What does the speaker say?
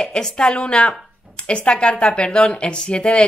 Esta luna, esta carta, perdón, el 7 de